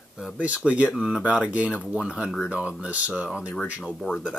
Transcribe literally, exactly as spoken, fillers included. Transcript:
Uh, basically getting about a gain of one hundred on this uh, on the original board that